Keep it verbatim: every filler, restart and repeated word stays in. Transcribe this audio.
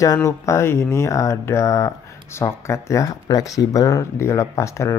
Jangan lupa ini ada soket ya, fleksibel, dilepas terlebih.